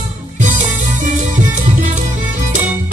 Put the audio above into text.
(no speech)